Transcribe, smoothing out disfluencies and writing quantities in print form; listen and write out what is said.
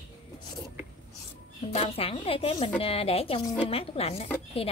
Mình bào sẵn để cái mình để trong ngăn mát tủ lạnh đó. Khi